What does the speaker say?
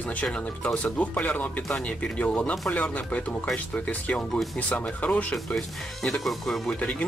Изначально она питалась от двухполярного питания, я переделал в однополярное, поэтому качество этой схемы будет не самое хорошее, то есть не такое, какое будет оригинал.